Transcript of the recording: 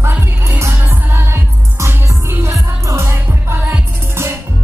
Body clean and a satellite, and your skin just a glow like pepper light. Yeah.